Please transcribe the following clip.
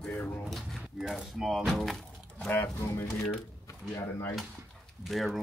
Bedroom. We got a small little bathroom in here. We got a nice bedroom.